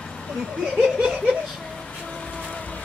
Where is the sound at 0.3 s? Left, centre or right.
Centre.